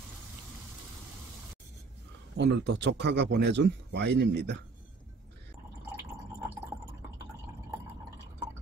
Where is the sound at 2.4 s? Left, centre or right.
Right.